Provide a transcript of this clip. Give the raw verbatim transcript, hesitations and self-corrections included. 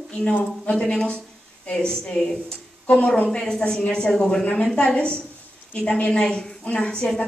Y no, no tenemos este, cómo romper estas inercias gubernamentales, y también hay una cierta